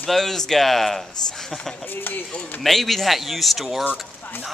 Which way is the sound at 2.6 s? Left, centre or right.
Centre.